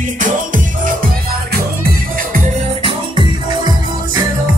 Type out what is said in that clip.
Contigo, bailar contigo, tener contigo la noche.